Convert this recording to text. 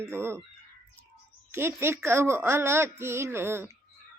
किती बोलतील.